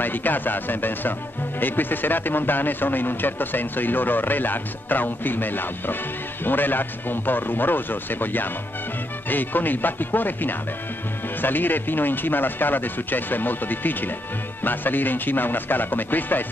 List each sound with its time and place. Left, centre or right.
0.0 s a man's voice: left